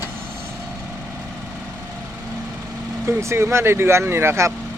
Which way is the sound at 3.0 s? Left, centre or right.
Right.